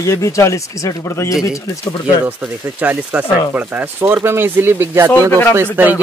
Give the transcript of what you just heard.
ये भी 40 की सेट पड़ता है, ये भी 40 का पड़ता है। ये दोस्तों देखते 40 का सेट पड़ता है, 100 रुपए में इजीली बिक जाती है दोस्तों इस तरीके।